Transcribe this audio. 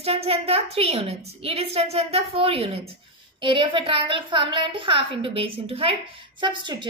Distance ఎంత? 3 units. ఈ distance ఎంత? 4 units. Area of a triangle formula అంటే half into base into height. Substitute.